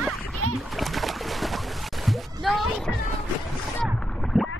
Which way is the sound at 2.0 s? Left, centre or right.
Centre.